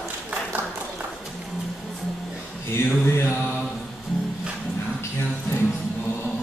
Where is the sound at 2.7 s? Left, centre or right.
Left.